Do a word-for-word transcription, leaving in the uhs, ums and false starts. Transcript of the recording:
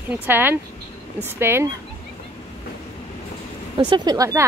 You can turn and spin and something like that.